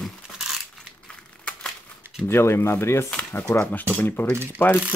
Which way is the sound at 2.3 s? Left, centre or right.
Left.